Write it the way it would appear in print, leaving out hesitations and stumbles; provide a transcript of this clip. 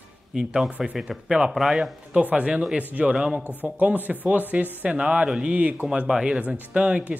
Então, que foi feita pela praia. Estou fazendo esse diorama como se fosse esse cenário ali, com umas barreiras antitanques.